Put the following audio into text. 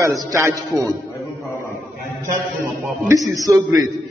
Charge phone. This is so great.